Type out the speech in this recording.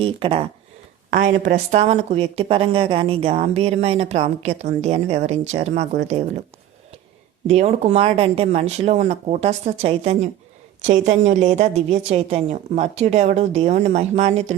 ఇక్కడ ఆయన ప్రస్తావనకు వ్యక్తిపరంగా కానీ గాంభీర్యమైన ప్రాముఖ్యత ఉంది అని వివరించారు మా గురుదేవులు. దేవుడు కుమారుడు అంటే మనిషిలో ఉన్న కూటస్థ చైతన్యం లేదా దివ్య చైతన్యం. మర్త్యుడెవడు దేవుని మహిమాన్వితుడు.